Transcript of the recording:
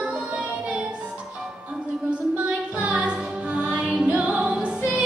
Finest ugly girls in my class. I know.